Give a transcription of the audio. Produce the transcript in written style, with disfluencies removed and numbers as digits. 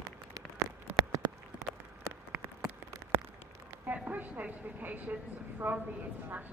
Get push notifications from the International.